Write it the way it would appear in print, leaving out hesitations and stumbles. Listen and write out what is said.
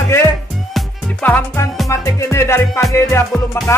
Lagi dipahamkan tumatik ini dari pagi dia belum makan.